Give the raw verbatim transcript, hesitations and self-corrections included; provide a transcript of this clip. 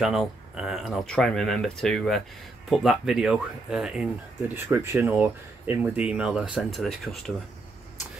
Channel, uh, and I'll try and remember to uh, put that video uh, in the description or in with the email that I send to this customer.